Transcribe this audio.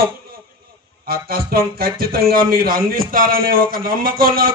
ఆ కష్టం ఖచ్చితంగా మీరు అందిస్తారనే ఒక నమ్మకం నాకు.